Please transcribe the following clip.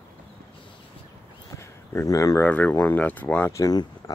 Remember, everyone that's watching,